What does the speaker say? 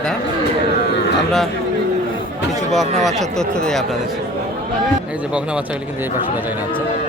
না, আমরা কিছু বকনা বাচ্চার তথ্য দিই আপনাদের। এই যে বকনা বাচ্চাগুলি কিন্তু এই পাশে বেচা কেনা হচ্ছে।